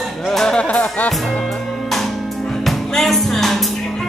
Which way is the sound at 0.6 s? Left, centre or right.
Left.